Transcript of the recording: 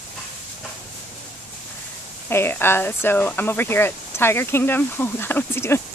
Hey, so I'm over here at Tiger Kingdom. Oh God, what's he doing?